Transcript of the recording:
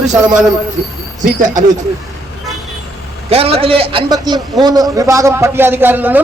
1% seat അനുവദിച്ചു. കേരളത്തിലെ 53 വിഭാഗം പട്ടികജാതിക്കാരിൽ നിന്നും.